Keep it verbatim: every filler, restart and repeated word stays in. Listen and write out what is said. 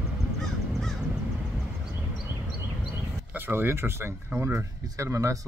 That's really interesting. I wonder, he's got him a nice